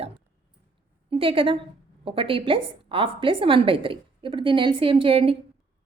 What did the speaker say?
అంతే కదా. 1 plus half plus 1/3. ఇప్పుడు దీన్ని ఎల్సిఎం చేయండి.